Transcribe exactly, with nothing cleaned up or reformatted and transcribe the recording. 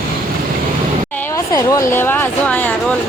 આવ્યા છે રોલ લેવા. જો અહીંયા રોલ.